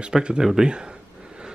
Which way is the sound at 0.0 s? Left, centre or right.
Centre.